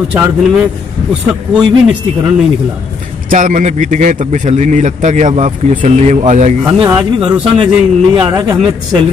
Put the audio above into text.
4 दिन में उसका कोई भी निस्तीकरण नहीं निकला। 4 महीने बीत गए तब भी सैलरी नहीं लगता कि अब आपकी जो सैलरी है वो आ जाएगी। हमें आज भी भरोसा नहीं आ रहा कि हमें सैलरी।